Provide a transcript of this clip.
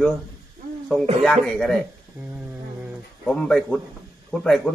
อยู่ ส่งตัวอย่างให้ก็ได้ ผมไปขุด ขุดไปขุด